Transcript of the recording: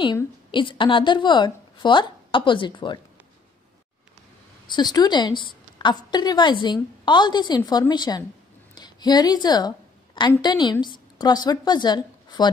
Is another word for opposite word. So students, after revising all this information, here is a antonyms crossword puzzle for.